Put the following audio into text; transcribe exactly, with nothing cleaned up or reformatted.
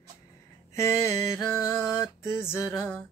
है रात जरा।